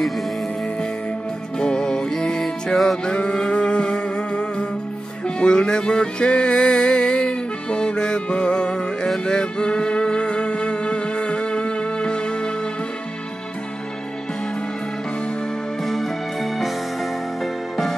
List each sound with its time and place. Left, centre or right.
1.6 s music: centre
3.1 s music: left
15.8 s music: centre